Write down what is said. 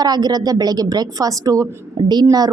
ಆಗಿರುತ್ತೆ. ಬೆಳಗ್ಗೆ breakfast, dinner.